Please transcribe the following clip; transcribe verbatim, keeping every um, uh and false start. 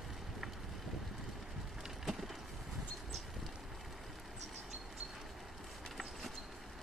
(no speech)